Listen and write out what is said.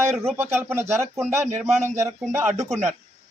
రూపకల్పన జరగకుండా, నిర్మాణం జరగకుండా అడ్డుకున్నారు.